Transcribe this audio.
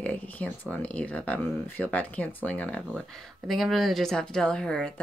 I could cancel on Eva, but I'm gonna feel bad canceling on Evelyn. I think I'm gonna just have to tell her.